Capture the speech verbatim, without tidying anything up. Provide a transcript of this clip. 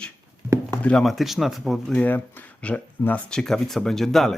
Dramatyczna, co powoduje, że nas ciekawi, co będzie dalej.